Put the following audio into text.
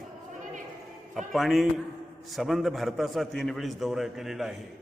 अप्पांनी सबंध भारताचा 3 वेळेस दौरा केलेला आहे.